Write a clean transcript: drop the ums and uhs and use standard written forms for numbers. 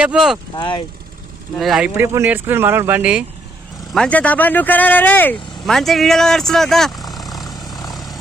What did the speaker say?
చెప్పు. హాయ్. ఇప్పుడు నేర్చుకున్నాను మనోడు బండి. మంచిగా దబాన్ని నొక్కరా రే, మంచిగా వీడియోలో నడుస్తున్నావు.